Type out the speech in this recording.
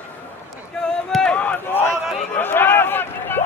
Let's go,